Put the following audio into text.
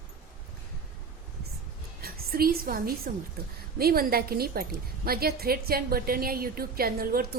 Shri Swami Samarth. मी मंदाकिनी पाटील. माझ्या threads and button या YouTube चॅनलवर.